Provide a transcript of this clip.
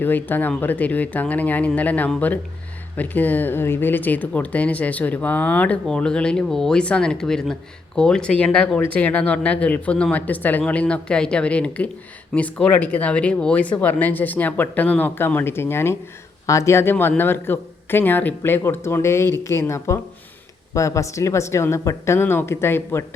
തരുവോ, നമ്പർ തരുവോ? അങ്ങനെ ഞാൻ ഇന്നലെ നമ്പർ അവർക്ക് റിവീൽ ചെയ്ത് കൊടുത്തതിന് ശേഷം ഒരുപാട് കോളുകളിൽ വോയിസാണ് എനിക്ക് വരുന്നത്. കോൾ ചെയ്യണ്ട, കോൾ ചെയ്യണ്ടെന്ന് പറഞ്ഞാൽ ഗൾഫിൽ നിന്നും മറ്റ് സ്ഥലങ്ങളിൽ നിന്നൊക്കെ ആയിട്ട് അവർ എനിക്ക് മിസ് കോൾ അടിക്കുന്നത്. അവർ വോയിസ് പറഞ്ഞതിന് ശേഷം ഞാൻ പെട്ടെന്ന് നോക്കാൻ വേണ്ടിയിട്ട് ഞാൻ ആദ്യം ആദ്യം വന്നവർക്കൊക്കെ ഞാൻ റിപ്ലൈ കൊടുത്തുകൊണ്ടേ ഇരിക്കുകയായിരുന്നു. അപ്പോൾ ഫസ്റ്റിൽ ഒന്ന് പെട്ടെന്ന് നോക്കിത്തായി. പെട്ടെന്ന്.